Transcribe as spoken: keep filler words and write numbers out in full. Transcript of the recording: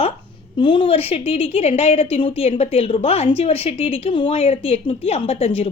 மூணு வருஷ டிடிக்கு ரெண்டாயிரத்தி நூற்றி எண்பத்தேழு ரூபாய். அஞ்சு வருஷ டிடிக்கு மூவாயிரத்தி எட்நூற்றி ஐம்பத்தஞ்சு ரூபாய்.